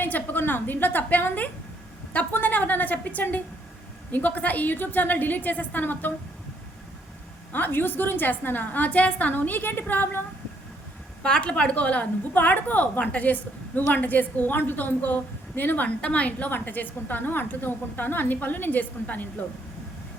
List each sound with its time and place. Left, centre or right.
0.0 s a woman's voice: left
7.5 s a woman's voice: left
11.2 s a woman's voice: centre